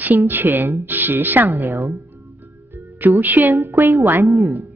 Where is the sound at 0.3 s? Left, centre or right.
Right.